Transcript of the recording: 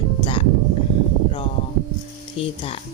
จะ รอ ที่จะ